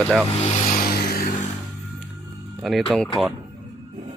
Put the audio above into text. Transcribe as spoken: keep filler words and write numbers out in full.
ดแล้ว ตอนนี้ต้องถอด